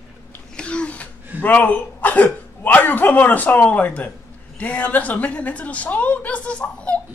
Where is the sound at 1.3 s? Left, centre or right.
Left.